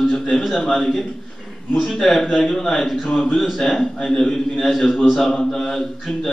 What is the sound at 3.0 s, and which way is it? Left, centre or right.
Speech, left.